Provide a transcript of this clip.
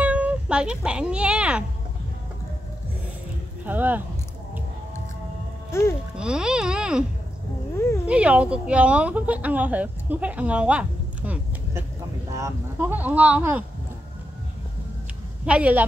Mời các bạn nha. Thử rồi. Nó giòn cực giòn luôn, Phúc thích ăn ngon thiệt, Phúc thích ăn ngon quá. Thích có mì tôm hả? Phúc thích ăn ngon ha. Thay vì là.